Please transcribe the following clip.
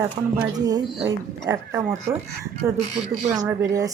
এখন বাজে ওই 1টা মতো। তো দুপুর দুপুর আমরা বেরিয়ে।